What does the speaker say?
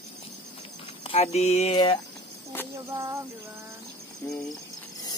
Adiak. Iyo, Bang. Iyo, Bang.